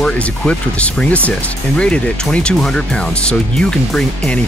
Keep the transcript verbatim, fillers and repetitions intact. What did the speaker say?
Is equipped with a spring assist and rated at twenty-two hundred pounds, so you can bring anything.